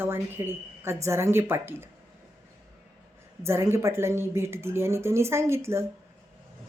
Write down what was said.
वानखेडे का जरांगे पाटील? जरांगे पाटलांनी भेट दिली आणि त्यांनी सांगितलं.